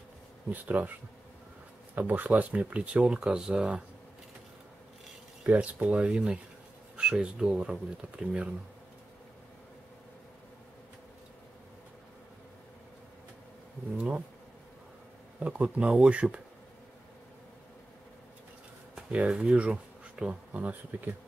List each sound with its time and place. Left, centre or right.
0.5 s speech: right
2.0 s speech: right
5.4 s speech: centre
13.9 s speech: centre
15.4 s speech: centre
18.9 s speech: centre